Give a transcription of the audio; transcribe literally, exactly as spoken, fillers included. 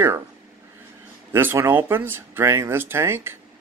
This one opens, draining this tank.